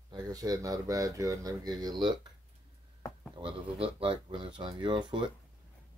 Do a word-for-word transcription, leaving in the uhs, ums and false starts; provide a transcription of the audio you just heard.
Like I said, not a bad Jordan. Let me give you a look at what it'll look like when it's on your foot.